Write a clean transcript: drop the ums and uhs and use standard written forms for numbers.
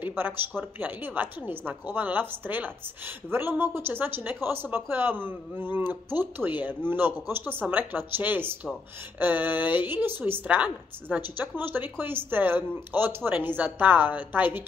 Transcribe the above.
Riba, rak, škorpija ili vatreni znak, ovan, lav, strelac. Vrlo moguće, znači neka osoba koja putuje mnogo, ko što sam rekla često, ili su i stranac. Znači čak možda vi koji ste otvoreni za taj vid.